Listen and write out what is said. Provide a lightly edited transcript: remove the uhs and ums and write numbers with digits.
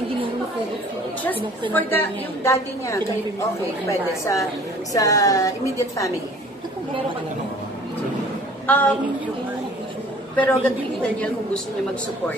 Just for yung daddy niya, okay, pwede sa immediate family. Pero agad ni Daniel kung gusto niya mag-support.